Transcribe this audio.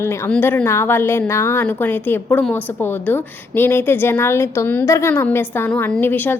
అందరూ నా వాళ్ళే నా అనుకొని అయితే ఎప్పుడు మోసపోవద్దు. నేనైతే జనాల్ని తొందరగా నమ్మేస్తాను, అన్ని విషయాలు.